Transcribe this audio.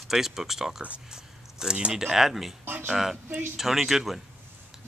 Facebook stalker, then you need to add me, Tony Goodwin.